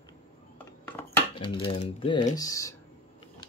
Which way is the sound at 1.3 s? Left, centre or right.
Centre.